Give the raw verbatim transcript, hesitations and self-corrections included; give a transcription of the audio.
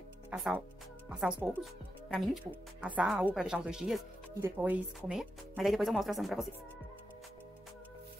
Assar, assar aos poucos, pra mim, tipo, assar ou pra deixar uns dois dias e depois comer. Mas aí depois eu mostro assando pra vocês.